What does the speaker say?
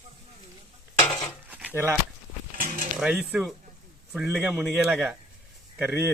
ఇలా రైసు ఫుల్గా మునిగేలాగా కర్రీ.